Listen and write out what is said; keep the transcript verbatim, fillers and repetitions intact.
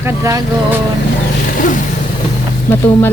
Ka-dragon. Matumal.